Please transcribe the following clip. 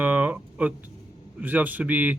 От взяв собі.